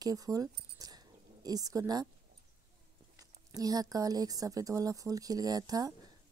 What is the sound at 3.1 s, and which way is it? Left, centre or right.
Speech, right.